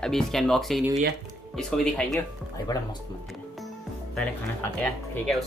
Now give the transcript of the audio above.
अभी इसकी अनबॉक्सिंग नहीं हुई है, इसको भी दिखाएंगे। भाई बड़ा मस्त मंदिर है। पहले खाना खाते हैं, ठीक है।